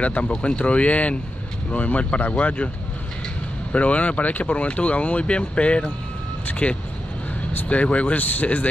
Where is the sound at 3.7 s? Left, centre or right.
Left.